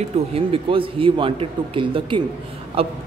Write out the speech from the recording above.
To him because he wanted to kill the king. अब।